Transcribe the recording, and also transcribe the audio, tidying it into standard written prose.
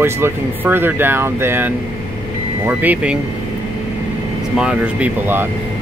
Always looking further down than more beeping. These monitors beep a lot.